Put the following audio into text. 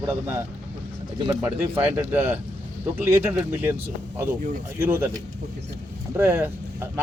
ಕೂಡ ಅದನ್ನು ಅಗ್ರಿಮೆಂಟ್ ಮಾಡಿದ್ವಿ. 500, total 800 millions ಅದು ಯೂರೋದಲ್ಲಿ. ಅಂದರೆ.